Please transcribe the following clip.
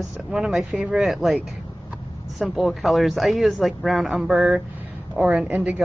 Just one of my favorite, like, simple colors. I use like brown umber or an indigo.